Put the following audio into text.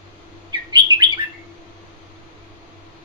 (no speech)